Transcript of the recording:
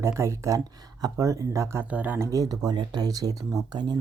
കഴിക്കാൻ. അപ്പോൾ ഉണ്ടാക്കാത്തവരാണെങ്കിൽ ഇതുപോലെ ട്രൈ ചെയ്ത് നോക്കാം. ഇനി.